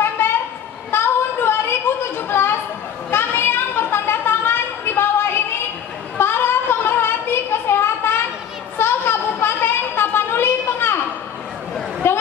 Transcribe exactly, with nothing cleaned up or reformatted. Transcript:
November tahun dua ribu tujuh belas, kami yang bertanda tangan di bawah ini, para pemerhati kesehatan se-Kabupaten Tapanuli Tengah.